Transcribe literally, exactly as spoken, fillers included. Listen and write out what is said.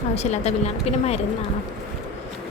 ആവശ്യമില്ലാത്ത ബില്ലാണ്. പിന്നെ മരുന്നാണ്.